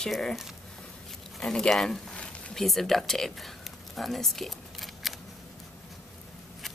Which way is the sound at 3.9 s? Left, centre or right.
Centre.